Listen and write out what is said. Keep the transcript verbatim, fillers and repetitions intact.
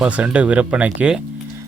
Send விற்பனைக்கு.